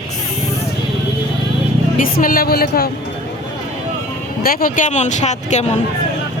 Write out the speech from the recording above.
বিসমিল্লাহ বলে খাও, দেখো কেমন স্বাদ কেমন।